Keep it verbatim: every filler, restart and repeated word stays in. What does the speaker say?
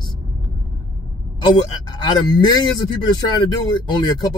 Out of millions of people that's trying to do it, only a couple.